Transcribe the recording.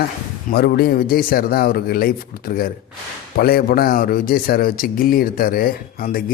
மறுபடியும் விஜய் சார் தான் அவருக்கு லைஃப் கொடுத்துருக்காரு. பழைய படம் அவர் விஜய் சாரை வச்சு கில்லி எடுத்தார். அந்த.